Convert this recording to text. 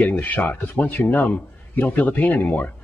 Getting the shot, because once you're numb, you don't feel the pain anymore.